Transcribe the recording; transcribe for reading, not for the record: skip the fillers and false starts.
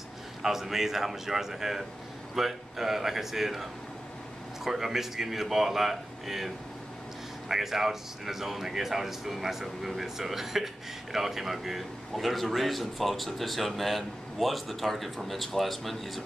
I was amazed at how much yards I had. But like I said, Mitch was giving me the ball a lot, and I guess I was just in the zone. I guess I was just feeling myself a little bit, so it all came out good. Well, there's a reason, folks, that this young man was the target for Mitch Glassman. He's a